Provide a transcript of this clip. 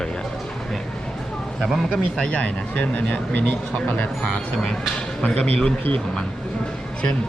ยๆอะเนี่ย แต่ว่ามันก็มีไซส์ใหญ่นะ เช่นอันเนี้ย mini chocolate tart ใช่ไหม มันก็มีรุ่นพี่ของมัน เช่น